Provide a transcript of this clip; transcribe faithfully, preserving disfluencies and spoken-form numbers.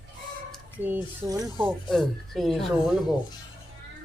สี่ศูนย์หก เออสี่ศูนย์หก